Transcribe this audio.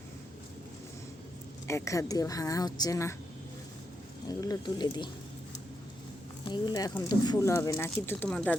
এক হাত দিয়ে ভাঙা হচ্ছে না, এগুলো তুলে দিই। এগুলো এখন তো ফুল হবে না, কিন্তু তোমার দাদা।